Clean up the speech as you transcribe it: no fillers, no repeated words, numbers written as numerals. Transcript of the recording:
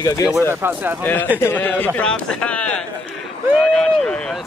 Yo, where my props at, homie? Yeah, props at. I got you right here.